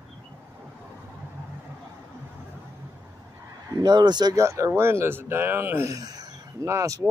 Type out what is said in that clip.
Notice they got their windows down. Nice.